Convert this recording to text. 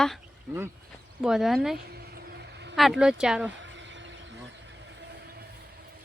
બોધવા નહીં, આટલો જ ચારો.